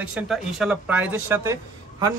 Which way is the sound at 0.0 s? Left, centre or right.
Centre.